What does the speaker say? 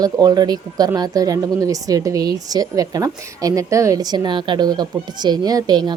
Already കുക്കറിനകത്ത് 2-3 വിസിലിട്ട് വേവിച്ച് വെക്കണം. എന്നിട്ട് വെളിച്ചെണ്ണ കടുകൊക്കെ പൊട്ടിച്ച് കഴിഞ്ഞ് തേങ്ങ.